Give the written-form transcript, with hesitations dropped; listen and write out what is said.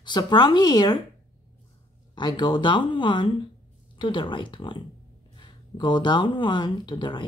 So from here, I go down 1 to the right 1. Go down 1 to the right.